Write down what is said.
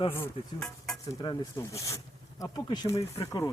Насаджувати цю центральний стовбур. А поки що ми їх прикоротимо.